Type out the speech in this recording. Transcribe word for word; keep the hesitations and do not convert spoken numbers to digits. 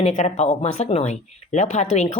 ในกระเป๋าออกมาสักหน่อย แล้วพาตัวเองเข้า